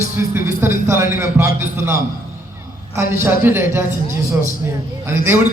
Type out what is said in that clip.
విస్తరించాలని మేము ప్రార్థిస్తున్నాం. And it shall be like that in Jesus' name. అది దేవుడి.